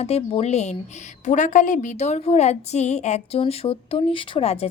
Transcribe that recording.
মহাদেব বললেন, পুরাকালে বিদর্ভ রাজ্যে একজন সত্যনিষ্ঠ রাজা।